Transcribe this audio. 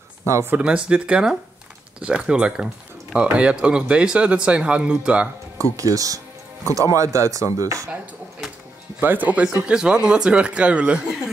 Nou, voor de mensen die dit kennen, het is echt heel lekker. Oh, en je hebt ook nog deze. Dat zijn Hanuta koekjes. Het komt allemaal uit Duitsland dus. Buiten opeetkoekjes. Buiten opeetkoekjes, want omdat ze heel erg kruimelen.